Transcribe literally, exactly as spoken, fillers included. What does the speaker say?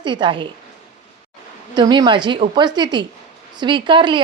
आहे. तुम्ही माझी उपस्थिती स्वीकारली.